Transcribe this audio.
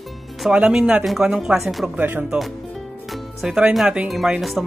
So alamin natin kung anong klaseng progression to. So itry natin i-minus tong